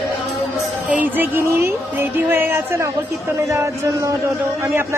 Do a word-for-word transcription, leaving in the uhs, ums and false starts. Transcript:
এই যে গিনি রেডি হয়ে গেছে নগর কীর্তনে যাওয়ার জন্য ডোডো। আমি আপনার।